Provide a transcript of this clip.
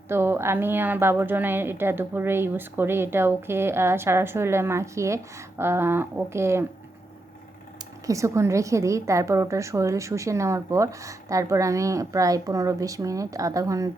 তো আমি আমার বাবুর জন্য এটা দুপুরে ইউজ করি। এটা ওকে সারা শরীরে মাখিয়ে ওকে কিছুক্ষণ রেখে দিই। তারপর ওটার শরীর শুষে নেওয়ার পর তারপর আমি প্রায় 15-20 মিনিট, আধা ঘন্টা।